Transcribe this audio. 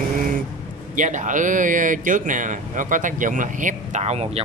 Giá đỡ trước nè, nó có tác dụng là ép tạo một dòng.